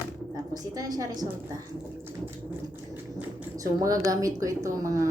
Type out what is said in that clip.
Tapos ito na siya resulta. So magagamit ko ito mga